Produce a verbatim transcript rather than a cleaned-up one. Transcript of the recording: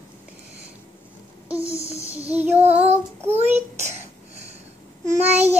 Йогурт. Моя.